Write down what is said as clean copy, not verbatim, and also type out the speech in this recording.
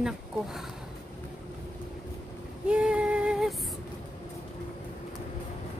Nako. Yes!